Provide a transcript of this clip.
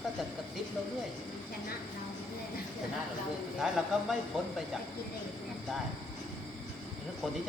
ก็จะกระซิบเราเรื่อย ชนะเราเรื่อย ชนะเราเรื่อยสุดท้ายเราก็ไม่พ้นไปจาก กิเลส มันได้ เพราะฉะนั้นคนที่